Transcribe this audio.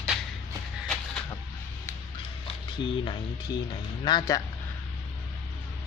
ครับ ที่ไหนที่ไหนน่าจะ